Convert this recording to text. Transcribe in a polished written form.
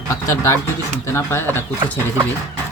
বাচ্চার ডাক যদি শুনতে না পায় এরা কুচে ছেড়ে দিবে।